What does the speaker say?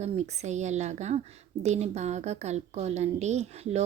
Mix అయ్యేలాగా దీన్ని బాగా కలుపుకోవాలండి. లో.